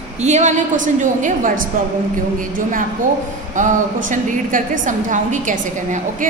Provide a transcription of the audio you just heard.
ये वाले क्वेश्चन जो होंगे वर्ड्स प्रॉब्लम के होंगे, जो मैं आपको क्वेश्चन रीड करके समझाऊंगी कैसे करना है। ओके।